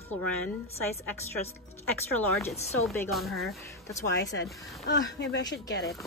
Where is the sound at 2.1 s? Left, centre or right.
Centre.